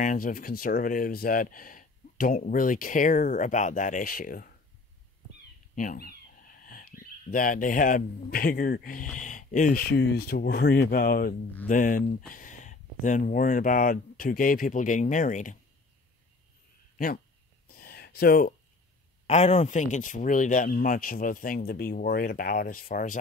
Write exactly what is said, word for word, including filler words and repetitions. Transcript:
Of conservatives that don't really care about that issue. You know, that they have bigger issues to worry about than, than worrying about two gay people getting married. Yeah. So, I don't think it's really that much of a thing to be worried about as far as